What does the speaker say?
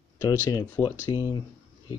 13 and 14.